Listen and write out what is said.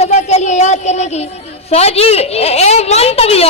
के लिए याद करने की। सर जी, A1 तक।